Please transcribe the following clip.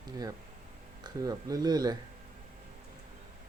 นี่ครับ คือแบบลื่นๆเลย